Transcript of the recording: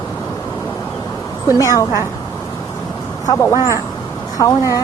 คุณไม่เอาค่ะ เขาบอกว่าเขานะ